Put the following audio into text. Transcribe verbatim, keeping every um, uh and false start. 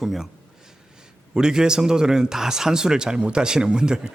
명. 우리 교회 성도들은 다 산수를 잘 못하시는 분들.